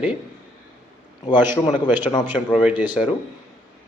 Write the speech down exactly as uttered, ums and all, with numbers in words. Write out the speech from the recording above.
Washroom మనకు western option provide చేశారు.